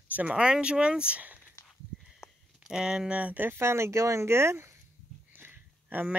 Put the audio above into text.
Some orange ones. And they're finally going good. I